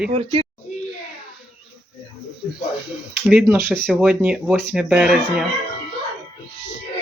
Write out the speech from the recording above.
Видно, що сьогодні 8 березня.